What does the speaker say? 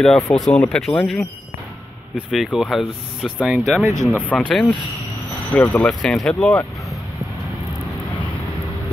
Four-cylinder petrol engine. This vehicle has sustained damage in the front end. We have the left-hand headlight.